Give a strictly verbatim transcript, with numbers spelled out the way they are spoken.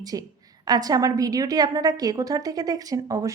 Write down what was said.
আচ্ছা, আমার ভিডিওটি আপনারা কে কোথা থেকে দেখছেন অবশ্যই।